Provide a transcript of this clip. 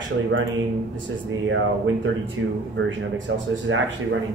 Actually running, this is the Win32 version of Excel, so this is actually running.